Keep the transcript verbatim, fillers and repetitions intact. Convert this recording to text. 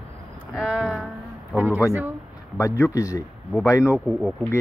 Uh, Oluvannyuma bajjukize bwe balina oku- okugenda.